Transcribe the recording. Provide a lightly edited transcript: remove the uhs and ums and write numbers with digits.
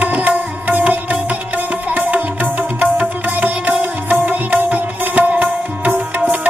सिमर डूंगर पर साकी। सुवारी मोर सिमर डूंगर पर साकी।